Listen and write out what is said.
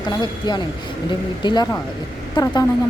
വ്യക്തിയാണ്. എന്റെ വീട്ടിലറ എത്ര തവണ ഞാൻ.